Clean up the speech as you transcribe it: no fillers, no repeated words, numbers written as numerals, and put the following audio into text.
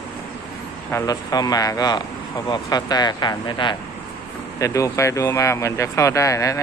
ถ้ารถเข้ามาก็เขาบอกเข้าใต้อาคารไม่ได้ แต่ดูไปดูมาเหมือนจะเข้าได้นะ